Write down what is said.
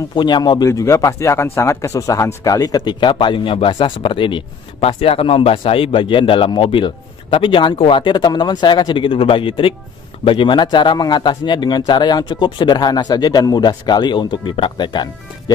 Punya mobil juga pasti akan sangat kesusahan sekali ketika payungnya basah seperti ini. Pasti akan membasahi bagian dalam mobil. Tapi jangan khawatir teman-teman, saya akan sedikit berbagi trik bagaimana cara mengatasinya dengan cara yang cukup sederhana saja dan mudah sekali untuk dipraktekkan.